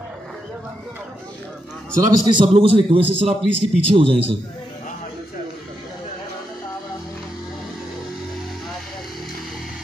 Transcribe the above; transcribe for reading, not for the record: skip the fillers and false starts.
Sir आप इसके सब लोगों से रिक्वेस्ट है सर, आप प्लीज के पीछे हो जाएं सर।